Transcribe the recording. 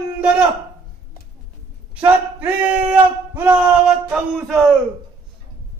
क्षत्रिय कुलावतंस.